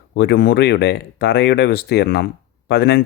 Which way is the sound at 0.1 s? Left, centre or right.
Left.